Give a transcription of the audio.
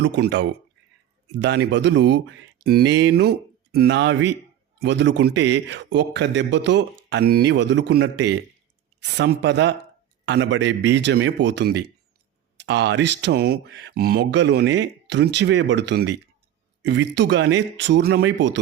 వదులుకుంటావు. దాని బదులు నేను నావి వదులుకుంటే ఒక్క దెబ్బతో అన్నీ వదులుకున్నట్టే. సంపద అనబడే బీజమే పోతుంది. ఆ అరిష్టం మొగ్గలోనే త్రుంచివేయబడుతుంది, విత్తుగానే చూర్ణమైపోతుంది.